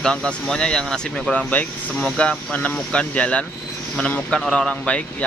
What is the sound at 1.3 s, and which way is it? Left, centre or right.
Speech, centre.